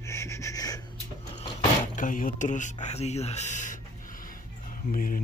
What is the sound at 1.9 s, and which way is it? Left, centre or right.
Mantra, left.